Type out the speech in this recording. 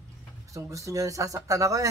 Gustong gusto nyo sasaktan ako eh.